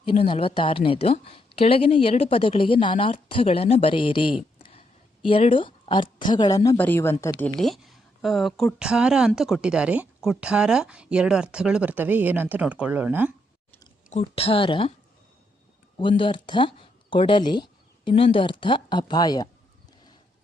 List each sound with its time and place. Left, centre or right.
0.0 s a woman's voice: left; by 13.3 s centre
14.1 s a woman's voice: left
16.0 s speech: left